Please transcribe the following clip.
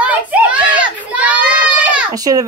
I should have.